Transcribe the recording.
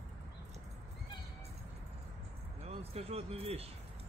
Я вам скажу одну вещь.